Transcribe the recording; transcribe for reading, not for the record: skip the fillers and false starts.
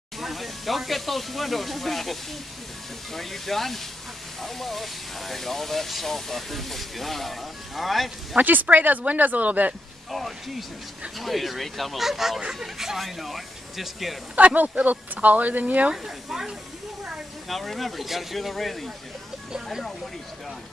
Don't get those windows wet. Are you done? Almost. I get all that salt off. It looks good. All right. Why don't you spray those windows a little bit? Oh, Jesus Christ. You reach? I'm a little taller than you. I know it. Just get it. I'm a little taller than you. Now remember, you got to do the railing too. I don't know when he's done.